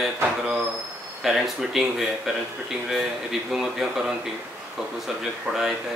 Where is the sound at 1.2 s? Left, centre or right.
Centre.